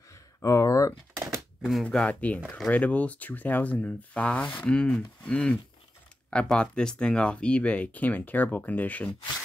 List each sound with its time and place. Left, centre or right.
0.4 s speech: left
1.6 s speech: centre
1.9 s speech: centre